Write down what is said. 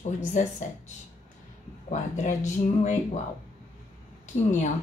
Por 17. Quadradinho é igual